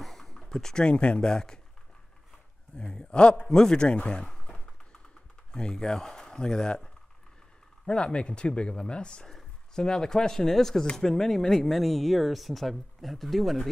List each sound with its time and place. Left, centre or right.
0.0 s speech: centre
2.8 s speech: centre
4.0 s a sound: centre
5.5 s speech: centre